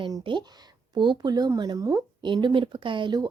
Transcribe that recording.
అంటే పోపులో మనము ఎండుమిరపకాయలు,